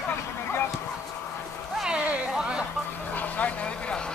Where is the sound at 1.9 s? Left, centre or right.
Centre.